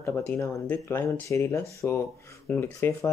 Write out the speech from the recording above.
பார்த்தீங்கன்னா வந்து கிளைமேட் சரியில்லை. ஸோ உங்களுக்கு சேஃபாக.